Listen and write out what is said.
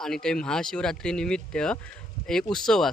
आणि ते महाशिवरात्रीनिमित्त एक उत्सव.